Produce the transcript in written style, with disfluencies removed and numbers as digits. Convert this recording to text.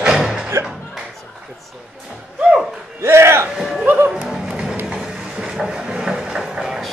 Awesome. Good stuff. Yeah!